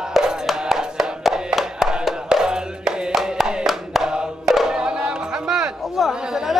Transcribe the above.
Ya syafi'al khalqi indallah. Muhammad. Allahumma.